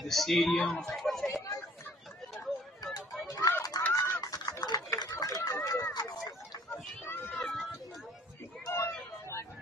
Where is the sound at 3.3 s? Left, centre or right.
Left.